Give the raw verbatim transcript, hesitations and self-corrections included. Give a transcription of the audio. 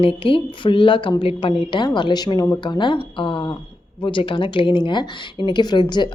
இன்றைக்கி ஃபுல்லாக கம்ப்ளீட் பண்ணிட்டேன் வரலட்சுமி நோம்புக்கான பூஜைக்கான க்ளீனிங்கை. இன்றைக்கி ஃப்ரிட்ஜு.